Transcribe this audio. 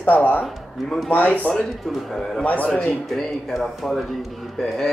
Tá lá. Me manteve fora de tudo, cara. Era fora de encrenca, era fora de perreco.